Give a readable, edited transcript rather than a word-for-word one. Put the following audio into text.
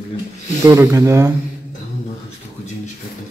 Дорого, да? Да ну нахуй столько денежек отдать.